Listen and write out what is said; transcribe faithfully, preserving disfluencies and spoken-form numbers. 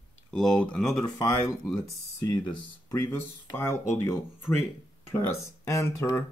Load another file. Let's see this previous file, audio three, press enter.